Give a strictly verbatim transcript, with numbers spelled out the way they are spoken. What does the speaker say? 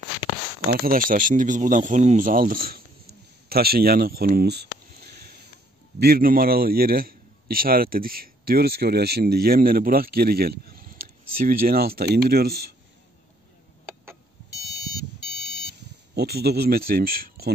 Arkadaşlar şimdi biz buradan konumumuzu aldık. Taşın yanı konumumuz. Bir numaralı yere işaretledik. Diyoruz ki oraya şimdi yemleri bırak geri gel. Sivici en altta indiriyoruz. otuz dokuz metreymiş konum.